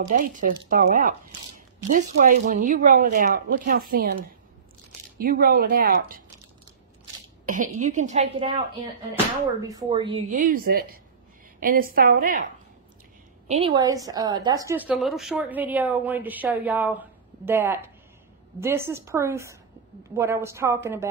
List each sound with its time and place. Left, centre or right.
0.0 s speech: right
5.2 s speech: right
7.4 s speech: right
13.5 s a woman's voice: centre